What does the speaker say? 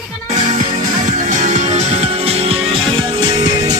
(no speech)